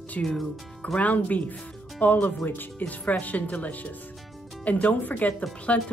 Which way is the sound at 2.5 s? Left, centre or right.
Left.